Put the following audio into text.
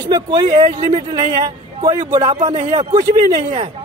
इसमें कोई age limit नहीं है, कोई बुढ़ापा नहीं है, कुछ भी नहीं है।